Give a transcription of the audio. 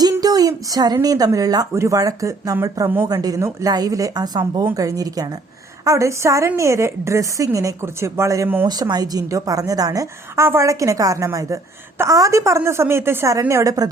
ജിന്റോയും ശരണ്യയും തമ്മിലുള്ള ഒരു വഴക്ക് നമ്മൾ പ്രൊമോ കണ്ടിരുന്നു. ലൈവിലെ ആ സംഭവം കഴിഞ്ഞിരിക്കുകയാണ്. അവിടെ ശരണ്യയുടെ ഡ്രസ്സിങ്ങിനെ കുറിച്ച് വളരെ മോശമായി ജിന്റോ പറഞ്ഞതാണ് ആ വഴക്കിന് കാരണമായത്. ആദ്യം പറഞ്ഞ സമയത്ത് ശരണ്യ അവിടെ